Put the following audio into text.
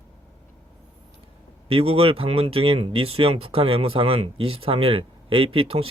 미국을 방문 중인 리수용 북한 외무상은 23일 AP통신.